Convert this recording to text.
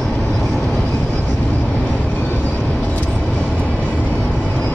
(no speech)